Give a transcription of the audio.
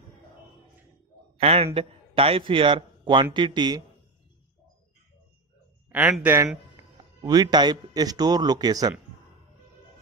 and type here quantity and then we type store location.